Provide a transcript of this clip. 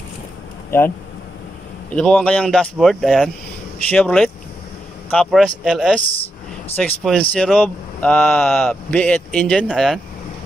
Ayan. Ito po ang kanyang dashboard. Ayan. Chevrolet Caprice LS 6.0 V8 engine. Ayan.